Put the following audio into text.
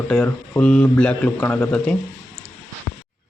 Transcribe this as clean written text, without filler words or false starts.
Tyre full black look ಕಾಣಕತ್ತೈತಿ.